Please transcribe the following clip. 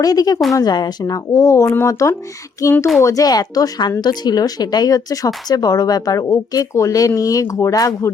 এদিকে কোনো যায় আসে না, ও ওর মতন। কিন্তু ও যে এত শান্ত ছিল সেটাই হচ্ছে সবচেয়ে বড় ব্যাপার। ওকে কোলে নিয়ে ঘোরাঘুরি।